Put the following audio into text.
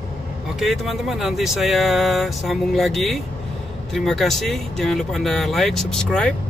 Oke teman-teman, nanti saya sambung lagi. Terima kasih. Jangan lupa Anda like, subscribe.